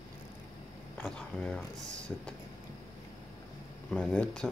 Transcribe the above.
À travers cette manette.